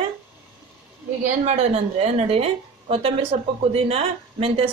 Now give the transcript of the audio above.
ಈಗ ಏನು ಮಾಡೋಣಂದರೆ ನೋಡಿ, ಕೊತ್ತಂಬರಿ ಸೊಪ್ಪು, ಪುದೀನ, ಮೆಂತ್ಯ.